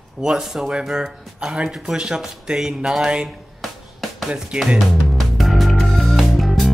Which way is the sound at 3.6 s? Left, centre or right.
Centre.